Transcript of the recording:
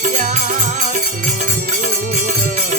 ગયા.